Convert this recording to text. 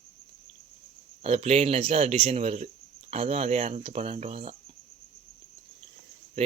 அது பிளெயின் லஞ்சில் அது டிசைன் வருது. அதுவும் அதே 612 ரூபா தான்.